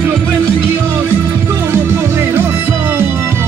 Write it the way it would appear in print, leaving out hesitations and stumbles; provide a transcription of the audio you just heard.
Buen Dios Todopoderoso.